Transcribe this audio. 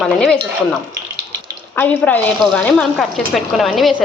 అవన్నీ వేసేసుకుందాం. అవి ఫ్రై అయిపోగానే మనం కట్ చేసి పెట్టుకున్నవన్నీ.